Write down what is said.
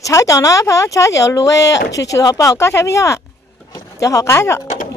Cháu cho nó phải cháu cho lúa trừ trừ họ bảo có thấy bây giờ cho họ cái rồi.